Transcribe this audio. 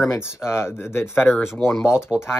Tournaments that Federer has won multiple times.